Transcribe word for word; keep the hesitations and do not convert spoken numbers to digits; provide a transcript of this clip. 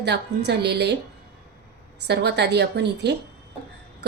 दाखवून झालेलं आहे. सर्वात आधी आपण इथे.